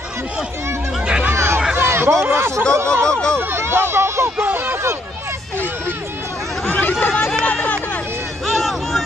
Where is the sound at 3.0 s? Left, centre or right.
Centre.